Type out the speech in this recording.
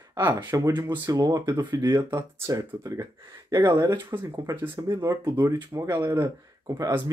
Ah, chamou de mucilon a pedofilia, tá tudo certo, tá ligado? E a galera, tipo assim, compartilha sem o menor pudor e, tipo, uma galera. As